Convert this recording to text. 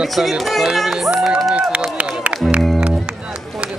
Застали в свое время, мы вместе застали.